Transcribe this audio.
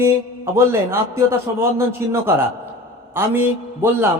বললেন, আত্মীয়তা সম্বন্ধন ছিন্ন করা। আমি বললাম,